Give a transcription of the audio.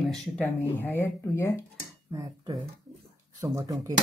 Sütemény helyett, ugye, mert szombatonként.